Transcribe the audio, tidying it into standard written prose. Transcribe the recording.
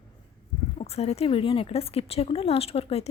ఒకసారి అయితే వీడియోని ఎక్కడ స్కిప్ చేయకుండా లాస్ట్ వరకు అయితే.